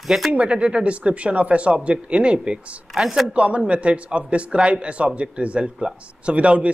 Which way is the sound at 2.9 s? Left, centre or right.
Centre.